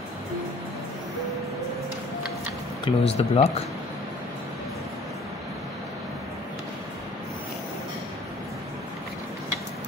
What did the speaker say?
Close the block.